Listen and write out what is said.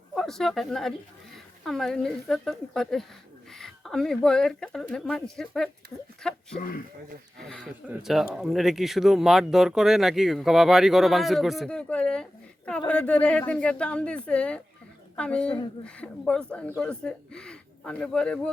অসহায় নারী, আমার নির্যাতন করে। আমি ভয়ের কারণে মানুষের বাড়িতে থাকি। আচ্ছা, আপনারা কি শুধু মারধর করে নাকি বাড়ি ঘর ভাঙচুর করছে? দূর করে কাপড়ে ধরে সেদিনকে টান দিছে, আমি বর্ষণ করছে। আমি পরে।